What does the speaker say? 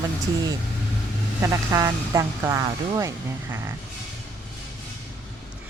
บัญชี ธนาคารดังกล่าวด้วยนะคะ